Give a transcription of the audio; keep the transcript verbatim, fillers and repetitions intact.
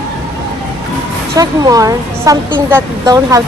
Check more. Something that don't have.